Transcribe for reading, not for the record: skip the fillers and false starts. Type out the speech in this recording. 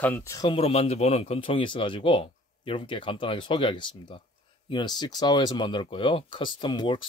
처음으로 만져보는 권총이 있어가지고 여러분께 간단하게 소개하겠습니다. 이건 6hour에서 만들었고요. Custom Works.